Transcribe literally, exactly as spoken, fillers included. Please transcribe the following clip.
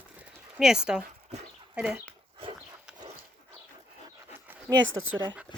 Mjesto. Ajde. Mjesto, cure.